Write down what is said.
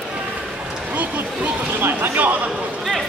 Руку тримай, на нього на руку.